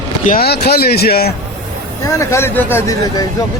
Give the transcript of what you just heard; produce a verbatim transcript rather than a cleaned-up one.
ક્યાં ખાલી છે આ? ક્યાં ને ખાલી દેખાતી છે કઈ? જો.